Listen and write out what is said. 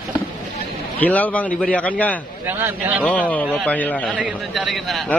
Hilal, Bang, diberiakan kah? Jangan, jangan. Oh, Bapak Hilal. Lagi mencari kita.